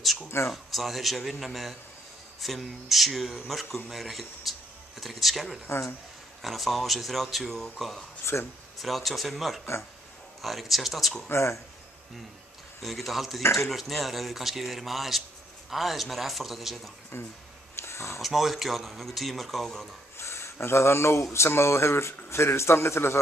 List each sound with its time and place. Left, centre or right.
0.5 s speech: centre
5.7 s speech: left
6.4 s speech: centre
8.3 s speech: left
8.7 s speech: centre
11.2 s speech: left
12.8 s speech: centre
13.4 s speech: left
13.7 s speech: centre
17.7 s a sound: left
18.2 s speech: centre
20.2 s speech: left